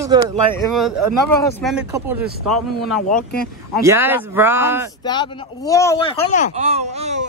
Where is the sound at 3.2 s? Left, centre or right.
Left.